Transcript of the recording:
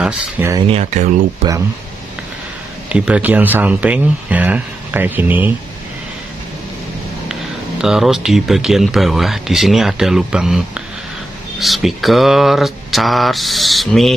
Ya, ini ada lubang di bagian samping ya, kayak gini. Terus di bagian bawah di sini ada lubang speaker, charge, mic.